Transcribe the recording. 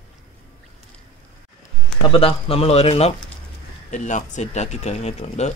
അപ്പോൾ ദാ നമ്മൾ ഒരെണ്ണം എല്ലാം സെറ്റാക്കി കഴിഞ്ഞിട്ടുണ്ട്.